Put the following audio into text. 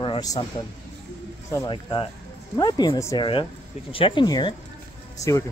Or something. Something like that. It might be in this area. We can check in here, see what we can.